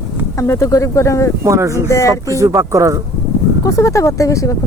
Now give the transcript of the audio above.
আমরা তো গরিব গরিব মানে সব কিছু পাক করার কচু পাতা ভর্তা বেশি।